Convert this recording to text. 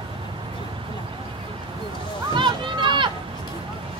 Go, Nina!